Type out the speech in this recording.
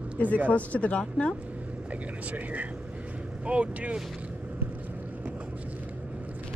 Is it close to the dock now? I got it right here. Oh, dude.